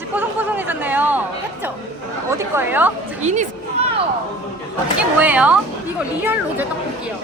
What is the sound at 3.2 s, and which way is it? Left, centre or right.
Speech, centre.